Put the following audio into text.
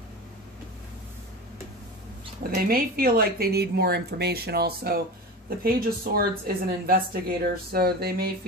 They may feel like they need more information also. The Page of Swords is an investigator, so they may feel